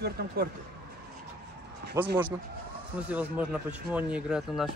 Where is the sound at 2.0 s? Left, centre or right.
Centre.